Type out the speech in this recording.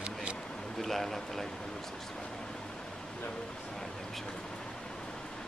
अल्हम्दुलिल्लाह, अल्लाह ताला के फज़ल से इस तरह।